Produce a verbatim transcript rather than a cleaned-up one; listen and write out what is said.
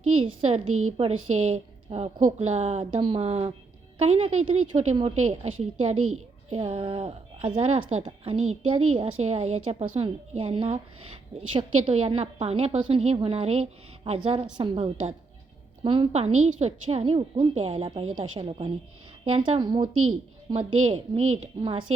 की सर्दी, पडसे, खोकला, दमा, काही ना काहीतरी छोटे मोठे असे इत्यादी आजार असतात आणि इत्यादी असे याच्यापासून यांना शक्यतो यांना पाण्यापासून हे होणारे आजार संभवतात. म्हणून पाणी स्वच्छ आणि उकळून प्यायला पाहिजेत अशा लोकांनी. यांचा मोतीमध्ये मीठ, मासे.